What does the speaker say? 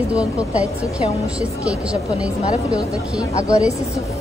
Do Uncle Tetsu, que é um cheesecake japonês maravilhoso daqui. Agora esse